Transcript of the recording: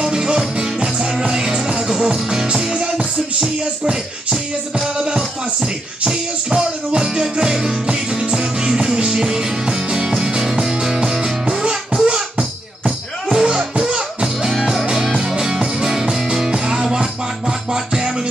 That's her right till I go home. She is handsome, she is pretty, she is the belle of Belfast City. She is calling 1, 2, 3. Please you can tell me who is she? What? What? What? What? What, damn.